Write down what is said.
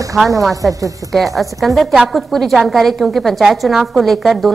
खान हमारे साथ जुड़ चुके हैं। सिकंदर, क्या कुछ पूरी जानकारी, क्योंकि पंचायत चुनाव को लेकर दोनों